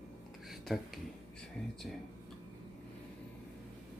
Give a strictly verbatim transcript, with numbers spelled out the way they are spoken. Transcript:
세탁기, 세제.